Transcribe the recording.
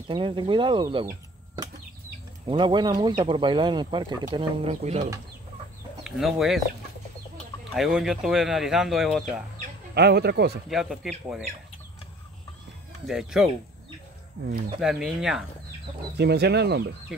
Tener cuidado, Dago. Una buena multa por bailar en el parque, hay que tener un gran cuidado. No fue eso. Ahí yo estuve analizando es otra. Ah, otra cosa. Ya otro tipo de show. La niña. ¿Sí menciona el nombre? Sí.